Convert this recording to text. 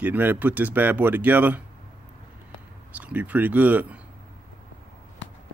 Getting ready to put this bad boy together. It's gonna be pretty good.